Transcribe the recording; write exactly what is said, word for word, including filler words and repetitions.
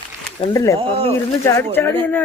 കണ്ടില്ലേ, പമ്മി ഇരുന്ന് ചാടി ചാടി തന്നെ.